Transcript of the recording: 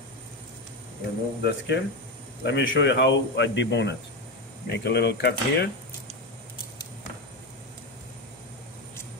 Remove the skin. Let me show you how I debone it. Make a little cut here.